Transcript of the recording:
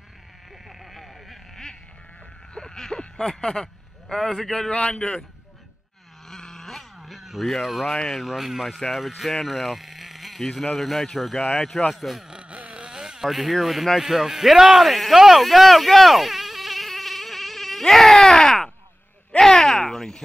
That was a good run, dude. We got Ryan running my Savage Sandrail. He's another nitro guy. I trust him. Hard to hear with the nitro. Get on it! Go, go, go! Yeah! Yeah! Running.